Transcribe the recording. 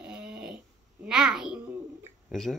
9. Is it?